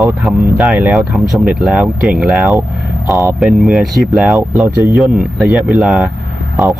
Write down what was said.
ทำได้แล้วทำสำเร็จแล้วเก่งแล้ว เป็นมืออาชีพแล้ว เราจะย่นระยะเวลา